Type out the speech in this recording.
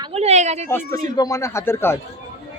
পাগল হয়ে গেছে। হস্তশিল্প মানে হাতের কাজ।